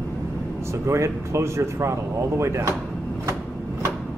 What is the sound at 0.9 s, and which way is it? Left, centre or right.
Speech, right.